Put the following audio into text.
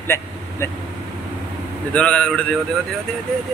ले ले दोनों का उड़े देखो देखो देखो देखो।